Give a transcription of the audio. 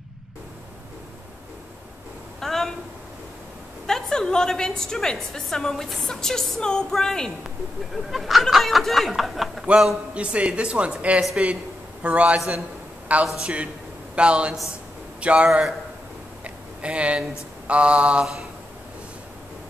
That's a lot of instruments for someone with such a small brain. What do they all do? Well, you see, this one's airspeed, horizon, altitude, balance, gyro, and.